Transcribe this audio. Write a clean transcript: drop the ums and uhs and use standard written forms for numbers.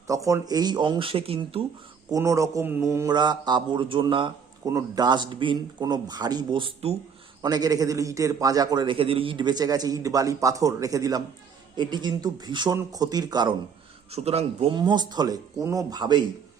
তখন এই অংশে কিন্তু কোনো রকম নোংরা আবর্জনা, কোনো ডাস্টবিন, কোনো ভারী বস্তু, অনেকে রেখে দিল, ইটের পাঁজা করে রেখে দিল, ইট বেঁচে গেছে, ইট বালি পাথর রেখে দিলাম, এটি কিন্তু ভীষণ ক্ষতির কারণ। সুতরাং ব্রহ্মস্থলে কোনোভাবেই